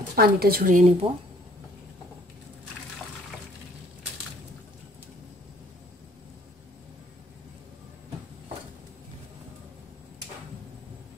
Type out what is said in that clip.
পানিটা ঝরিয়ে নেব।